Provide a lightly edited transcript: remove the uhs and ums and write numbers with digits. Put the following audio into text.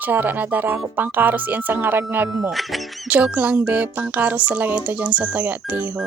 Kutsara na dara ko, pangkaros iyan sa ngaragngag mo. Joke lang be, pangkaros talaga ito dyan sa Taga-Tiho.